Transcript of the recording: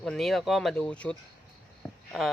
วันนี้เราก็มาดูชุด